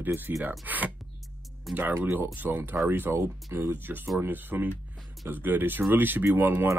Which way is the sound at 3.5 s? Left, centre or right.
Right.